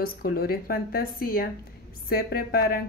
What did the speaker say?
Los colores fantasía se preparan.